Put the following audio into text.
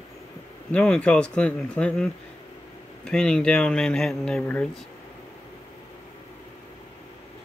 No one calls Clinton Clinton. Painting down Manhattan neighborhoods.